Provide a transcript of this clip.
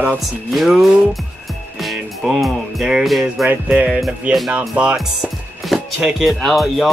Out to you. And boom, there it is right there in the Vietnam box. Check it out, y'all.